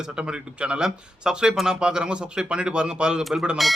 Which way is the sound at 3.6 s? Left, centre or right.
Centre.